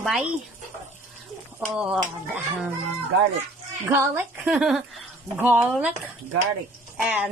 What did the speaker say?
Bombay. Oh, Garlic. Garlic. Garlic. Garlic. And